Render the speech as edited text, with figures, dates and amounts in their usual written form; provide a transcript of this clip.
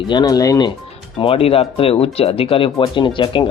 જેને લઈને મોડી રાત્રે ઉચ્ચ અધિકારીઓ પહોંચીને ચેકિંગ.